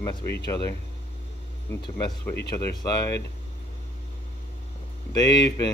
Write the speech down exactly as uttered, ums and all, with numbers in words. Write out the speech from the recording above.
Mess with each other and to mess with each other's side. They've been.